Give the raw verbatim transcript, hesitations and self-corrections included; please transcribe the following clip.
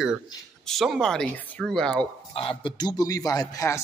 Somebody threw out, I do believe I passed.